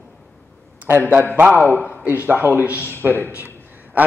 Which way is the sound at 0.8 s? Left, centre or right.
Right.